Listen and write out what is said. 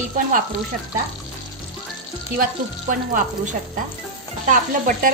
पण वापरू शकता किंवा तूप पण वापरू शकता. आता आपलं बटर.